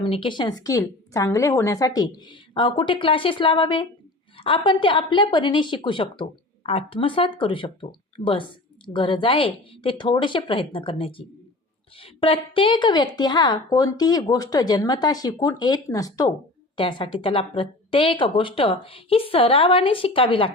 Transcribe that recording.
Communication skill चांगले होण्यासाठी कुठे क्लासेस लावावे? आपण ते आपल्या परीने शिकू शकतो, आत्मसात करू शकतो. बस, गरज आहे ते थोडेसे प्रयत्न करण्याची. प्रत्येक व्यक्ती हा कोणतीही गोष्ट जन्मतः शिकून येत नसतो. त्यासाठी त्याला प्रत्येक गोष्ट ही सरावाने शिकावी लागते.